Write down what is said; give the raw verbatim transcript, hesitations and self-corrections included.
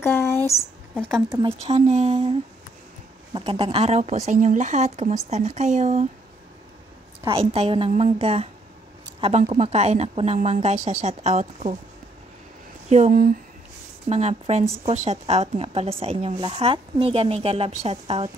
Guys, welcome to my channel. Magandang araw po sa inyong lahat. Kumusta na kayo? Kain tayo ng mangga. Habang kumakain ako ng mangga, isa shout out ko yung mga friends ko. Shout out nga pala sa inyong lahat. Mega mega love shout out.